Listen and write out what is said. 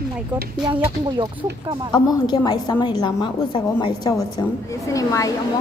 My God, yang yakung bo yok suk kama. Omo hwnkhe mai chamani lama, o jaga o mai chao chwng. Chini mai omo.